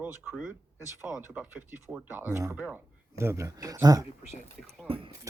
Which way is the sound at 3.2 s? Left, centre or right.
Right.